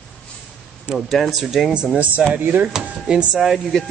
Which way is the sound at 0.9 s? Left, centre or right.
Centre.